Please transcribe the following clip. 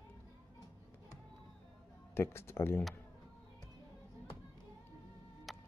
Text align.